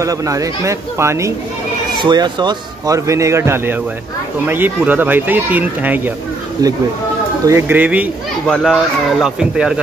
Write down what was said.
वाला बना रहे हैं, इसमें पानी, सोया सॉस और विनेगर डाला हुआ है। तो मैं यही पूछ रहा था भाई से, ये तीन हैं क्या लिक्विड। तो ये ग्रेवी वाला लाफिंग तैयार कर।